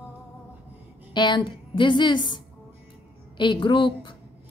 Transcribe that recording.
And this is a group.